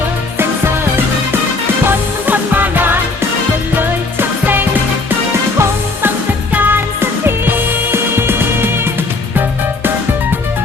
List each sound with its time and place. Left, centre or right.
2.2 s music: right
6.5 s music: right